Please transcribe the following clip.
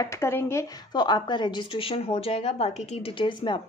करेंगे तो आपका रजिस्ट्रेशन हो जाएगा। बाकी की डिटेल्स मैं आपको।